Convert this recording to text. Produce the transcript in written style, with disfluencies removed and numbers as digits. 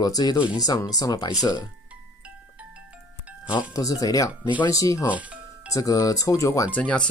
这些都已经上了白色了。好，都是肥料，没关系哈。这个抽酒馆增加次。